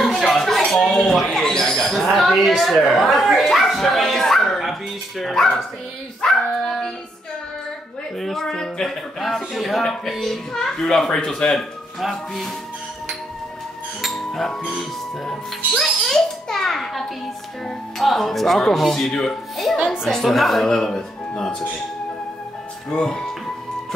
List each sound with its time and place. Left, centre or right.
0.0 s a sound: centre
0.7 s owl: centre
2.9 s speech: centre
8.2 s a child's voice: centre
12.0 s speech: centre
14.0 s music: centre
15.8 s a child's voice: centre
22.8 s a child's voice: centre